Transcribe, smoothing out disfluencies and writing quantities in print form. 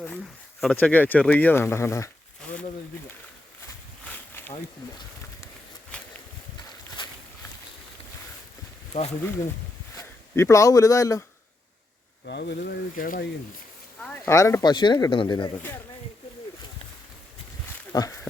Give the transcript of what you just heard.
കടച്ചൊക്കെ ചെറിയതാണ്ട കണ്ടാ. ഈ പ്ലാവ് വലുതായല്ലോ. കേടായി. ആരണ്ട് പശുവിനെ കിട്ടുന്നുണ്ട് ഇതിനകത്ത്.